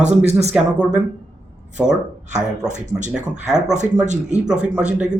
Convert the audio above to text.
Amazon business কেন করবেন? For higher profit margin. এখন higher profit margin, এই প্রফিট মার্জিনটা কিন্তু